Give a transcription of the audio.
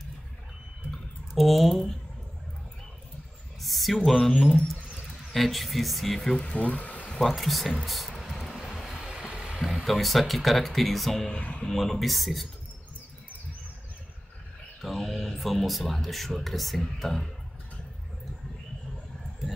Ou se o ano é divisível por 400. Né? Então, isso aqui caracteriza um ano bissexto. Então, vamos lá, deixa eu acrescentar.